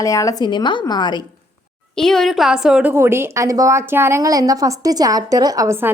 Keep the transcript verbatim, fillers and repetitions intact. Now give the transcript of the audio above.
മലയാള cinema മാറി. ഈ ഒരു ക്ലാസ്സോടുകൂടി അനുഭവാഖ്യാനങ്ങൾ എന്ന ഫസ്റ്റ് ചാപ്റ്റർ അവസാന.